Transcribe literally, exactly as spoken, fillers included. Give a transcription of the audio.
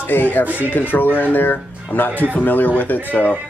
A F C controller in there. I'm not too familiar with it, so.